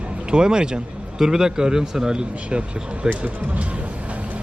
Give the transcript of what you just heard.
Tuğba'yı mı arayacaksın? Dur bir dakika, arıyorum seni, Ali bir şey yapacak. Bekle.